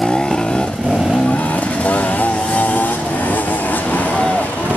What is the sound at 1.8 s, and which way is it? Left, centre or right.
Vehicle, left.